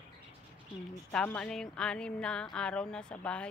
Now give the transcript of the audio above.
Tama na yung 6 na araw na sa bahay.